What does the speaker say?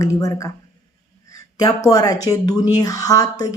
बरं का. त्या पोराचे दोन्ही हात.